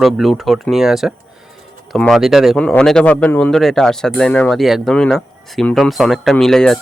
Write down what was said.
Blue ঠোঁট নিয়ে আছে। তো মাদিটা দেখুন, অনেকে ভাববেন বন্ধুরা এটা আরশাদ লাইনের মাদি, একদমই না, সিমটমস অনেকটা মিলে যাচ্ছে।